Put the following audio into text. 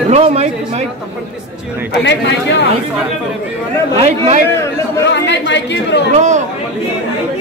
Bro, mic mic mic mic bro.